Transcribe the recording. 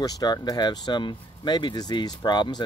We're starting to have some maybe disease problems.